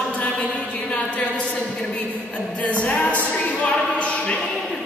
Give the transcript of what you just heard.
Sometime I need you, you're not there. This thing's going to be a disaster. You ought to be ashamed of